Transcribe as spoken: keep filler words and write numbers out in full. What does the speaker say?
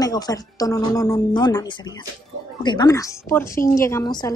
Mega oferta, no, no, no, no, no, no, mis amigas. Ok, vámonos. Por fin llegamos al